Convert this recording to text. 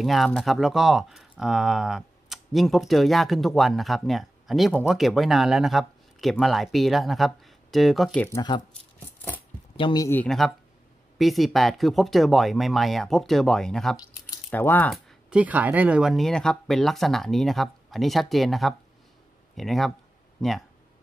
งามนะครับ แล้วก็ ยิ่งพบเจอยากขึ้นทุกวันนะครับเนี่ยอันนี้ผมก็เก็บไว้นานแล้วนะครับ เก็บมาหลายปีแล้วนะครับ เจอก็เก็บนะครับ ยังมีอีกนะครับ ปี 48 คือพบเจอบ่อยใหม่ๆอ่ะพบเจอบ่อยนะครับ แต่ว่าที่ขายได้เลยวันนี้นะครับ เป็นลักษณะนี้นะครับ อันนี้ชัดเจนนะครับ เห็นไหมครับ เนี่ย